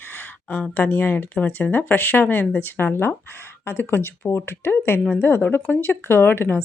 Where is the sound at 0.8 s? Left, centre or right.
Left.